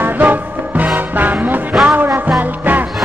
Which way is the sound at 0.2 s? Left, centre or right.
Right.